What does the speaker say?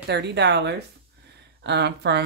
$30 from